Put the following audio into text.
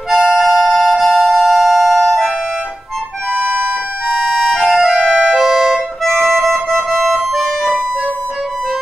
(no speech)